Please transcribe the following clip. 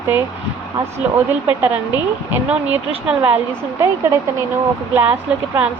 అసలు వదిలిపెట్టరండి. ఎన్నో nutritional values ఉంటాయి. ఇక్కడైతే నేను ఒక గ్లాస్లోకి ట్రాన్స్ఫర్.